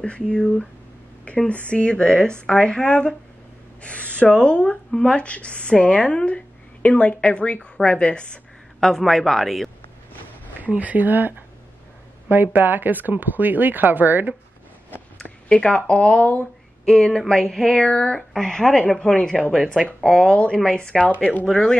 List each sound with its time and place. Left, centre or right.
0.0 s speech: left
1.7 s speech: left
8.7 s speech: centre
10.6 s speech: right
15.2 s speech: left
16.8 s a sound: centre
19.7 s speech: centre
20.3 s speech: centre